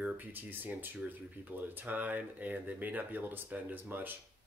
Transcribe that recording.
Your PT seeing 2 or 3 people at a time, and they may not be able to spend as much.